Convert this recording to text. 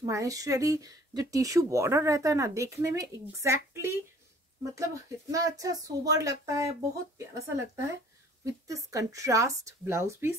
माहेश्वरी जो tissue border रहता है ना, देखने में एग्जैक्टली मतलब इतना अच्छा सोबर लगता है, बहुत प्यारा सा लगता है with this contrast blouse piece.